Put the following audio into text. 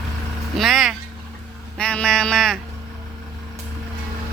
มา มา มา มา